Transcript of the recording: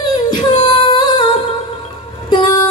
ทบกล